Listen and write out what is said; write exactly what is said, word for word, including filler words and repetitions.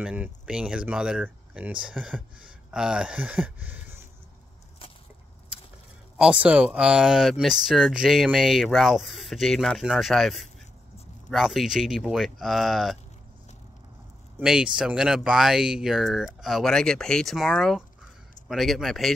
And being his mother, and uh, also, uh, Mister J M A Ralph, Jade Mountain Archive, Ralphie J D Boy, uh, mates, I'm gonna buy your, uh, when I get paid tomorrow, when I get my pay.